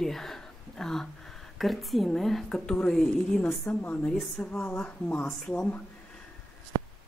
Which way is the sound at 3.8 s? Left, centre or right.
Left.